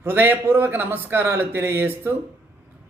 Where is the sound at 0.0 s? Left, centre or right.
Right.